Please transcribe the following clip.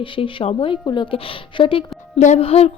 সেই সময়গুলোকে সঠিক ব্যবহার।